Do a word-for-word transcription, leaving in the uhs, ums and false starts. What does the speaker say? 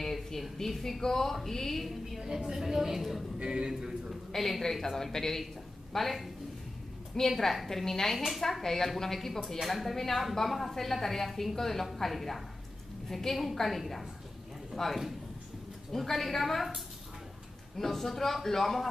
Científico y El entrevistador. El entrevistador, el periodista, ¿vale? Mientras termináis esta, que hay algunos equipos que ya la han terminado, vamos a hacer la tarea cinco de los caligramas. Dice, ¿qué es un caligrama? A ver, un caligrama nosotros lo vamos a